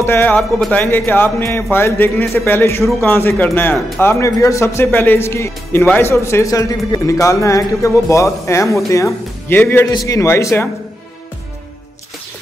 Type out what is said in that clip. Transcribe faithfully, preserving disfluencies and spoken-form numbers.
होता है। आपको बताएंगे कि आपने फाइल देखने से पहले शुरू कहां से करना है। आपने व्यूअर्स सबसे पहले इसकी इनवाइस और सेल्स सर्टिफिकेट निकालना है क्योंकि वो बहुत अहम होते हैं। ये व्यूअर्स इसकी इनवाइस है।